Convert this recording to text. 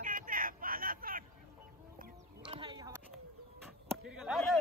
कहते हैं पहला शॉट।